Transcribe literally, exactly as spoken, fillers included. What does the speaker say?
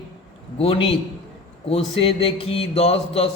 গণিত কষে দেখি দশ দশ।